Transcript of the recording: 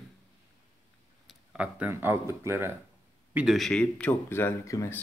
Attığım altlıklara bir döşeyip çok güzel bir kümes.